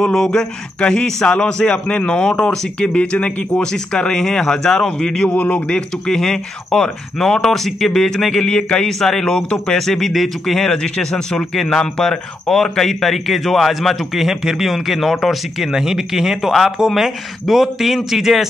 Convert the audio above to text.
लोग कई सालों से अपने नोट और सिक्के बेचने की कोशिश कर रहे हैं, हजारों वीडियो वो लोग देख चुके हैं और नोट और सिक्के बेचने के लिए कई सारे लोग तो पैसे भी दे चुके हैं रजिस्ट्रेशन शुल्क के नाम पर और कई तरीके जो आजमा चुके हैं, फिर भी उनके नोट और सिक्के नहीं बिके हैं। तो आपको मैं 2-3 चीजें।